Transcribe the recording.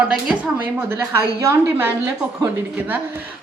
തുടങ്ങിയ സമയം മുതൽ ഹൈ ഓൺ ഡിമാൻഡിൽ പൊയ്ക്കൊണ്ടിരിക്കുന്ന.